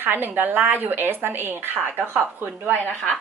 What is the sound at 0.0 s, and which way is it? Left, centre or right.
Speech, right.